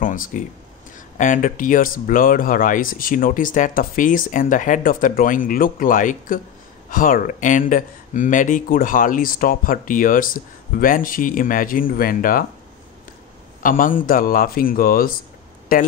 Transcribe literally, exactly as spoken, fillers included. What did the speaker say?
Vronsky. And tears blurred her eyes. She noticed that the face and the head of the drawing looked like her, and Maddie could hardly stop her tears when she imagined Wanda among the laughing girls.